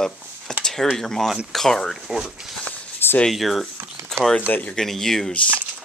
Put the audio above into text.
a Terriermon card, or say your card that you're going to use.